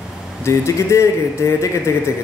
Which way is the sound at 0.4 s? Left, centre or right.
Left.